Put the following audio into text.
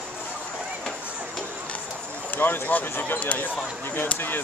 Yardage markers, you go, yeah, you're fine. You go to your.